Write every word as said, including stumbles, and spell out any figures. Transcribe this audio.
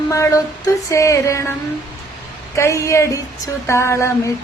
നമ്മളൊത്തുചേരണം, കയ്യടിച്ചു താളമിട്ട്.